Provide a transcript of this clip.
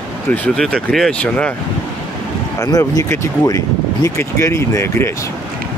То есть вот эта грязь, она вне категории, внекатегорийная грязь.